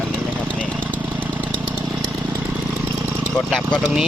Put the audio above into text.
อันนี้นะครับนี่ กดดับก็ตรงนี้